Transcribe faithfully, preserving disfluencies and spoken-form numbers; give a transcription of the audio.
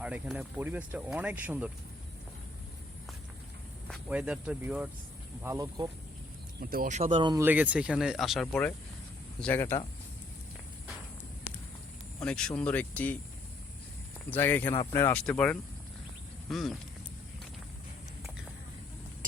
আর এখানে পরিবেশটা অনেক সুন্দর, ওয়েদারটা ভিউয়ার্স ভালো খুব, তো অসাধারণ লেগেছে এখানে আসার পরে। জায়গাটা অনেক সুন্দর একটি জায়গা, এখানে আপনারা আসতে পারেন। হুম।